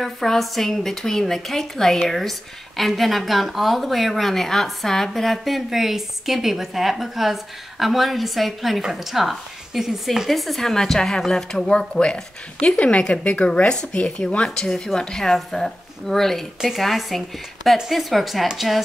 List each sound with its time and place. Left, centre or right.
0.0 s a woman's voice: centre